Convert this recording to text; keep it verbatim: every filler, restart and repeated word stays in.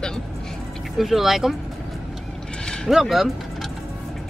Them. You still like them? Real good.